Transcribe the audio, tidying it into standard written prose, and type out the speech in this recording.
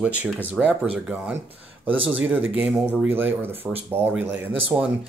Switch here because the wrappers are gone. But this was either the game over relay or the first ball relay. And this one